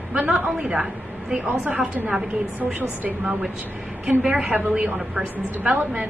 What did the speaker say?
But not only that, they also have to navigate social stigma, which can bear heavily on a person's development.